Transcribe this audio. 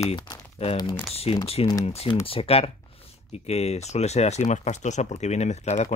sin secar y que suele ser así más pastosa porque viene mezclada con